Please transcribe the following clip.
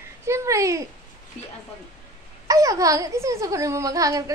Siyempre, Pi ang pag ay, ang hangin. Kasi sa kuno mo maghangin.